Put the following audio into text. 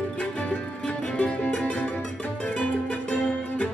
(no speech)